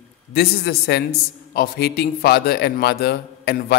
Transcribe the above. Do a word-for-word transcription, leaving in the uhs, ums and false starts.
This is the sense of hating father and mother and